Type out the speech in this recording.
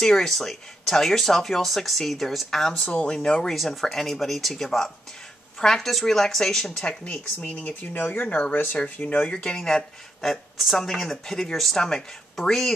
Seriously, tell yourself you'll succeed. There is absolutely no reason for anybody to give up. Practice relaxation techniques, meaning if you know you're nervous or if you know you're getting that something in the pit of your stomach, breathe.